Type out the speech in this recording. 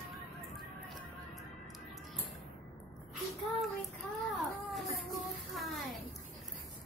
Pika, wake up! It's school time.